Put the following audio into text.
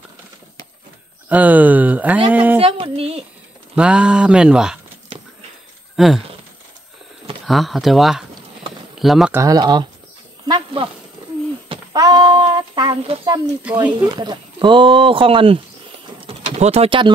ເອີ ເອີ ເສື້ອໝົດນີ້ ວ່າແມ່ນວ່າ ເອີ ເອົາແຕ່ວ່າລະມັກກະໃຫ້ລະເອົາ. ມັກບໍ່? ປ້າ ຕ່າງກັບຊ້ຳນີ້ກ້ອຍກໍໄດ້. ໂອ້ ຂອງອັນພໍ່ເຖົ້າຈັນ.